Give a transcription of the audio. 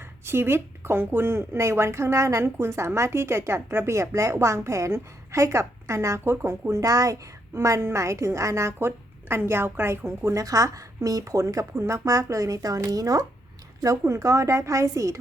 ชีวิตของคุณในวันข้างหน้านั้น คุณสามารถที่จะจัดระเบียบและวางแผนให้กับอนาคตของคุณได้ มันหมายถึงอนาคตอันยาวไกลของคุณนะคะ มีผลกับคุณมากๆเลยในตอนนี้เนาะ แล้วคุณก็ได้ไพ่สี่